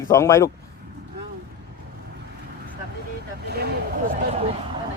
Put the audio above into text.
อีกสองใบลูก จับดีๆจับดีๆ